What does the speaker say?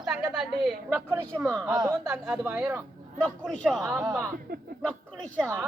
தங்க தாண்டி. நக்கலிசமா? அதுவும் தங்க, அது வைரம். நக்குலிசா? ஆமா. நக்குலிசா?